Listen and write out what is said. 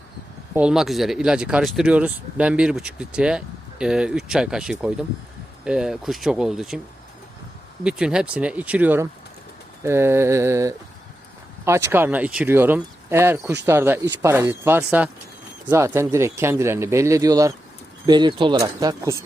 Olmak üzere ilacı karıştırıyoruz. Ben 1,5 litreye 3 çay kaşığı koydum. Kuş çok olduğu için. Bütün hepsine içiriyorum. Aç karnına içiriyorum. Eğer kuşlarda iç parazit varsa zaten direkt kendilerini belli ediyorlar. Belirti olarak da kusma.